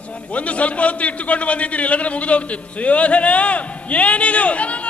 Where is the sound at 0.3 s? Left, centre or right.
Left.